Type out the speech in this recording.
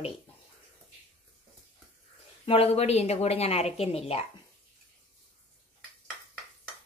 മുളക് പൊടി ഇതിന്റെ കൂടെ ഞാൻ അരയ്ക്കുന്നില്ല.